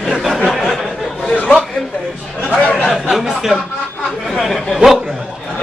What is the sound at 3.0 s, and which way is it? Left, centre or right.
Speech, centre.